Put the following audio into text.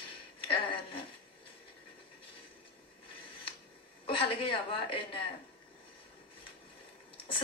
Waxaa laga yaabaa in.